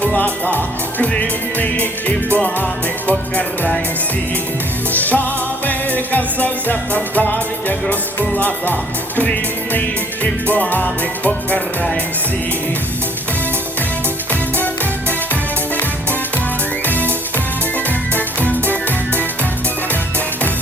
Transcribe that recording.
Плата, кривдників поганих покараєм всіх. Шабелька завзята вдарить, як розплата, кривдників поганих покараєм всіх.